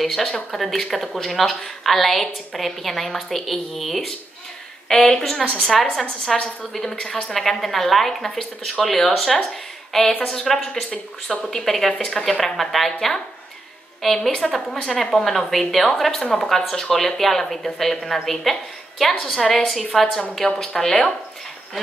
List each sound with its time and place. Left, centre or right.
0.0 s a woman's voice: centre
16.2 s a woman's voice: centre